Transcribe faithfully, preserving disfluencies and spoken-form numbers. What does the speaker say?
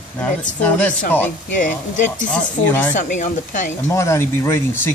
No, that's forty no, that's something. Hot. Yeah, that, this is forty I, you know, something on the paint. I might only be reading six.